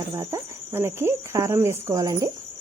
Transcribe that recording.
తర్వాత మనకి కారం వేసుకోవాలండి.